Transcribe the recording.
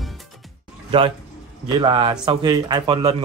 Rồi, vậy là sau khi iPhone lên.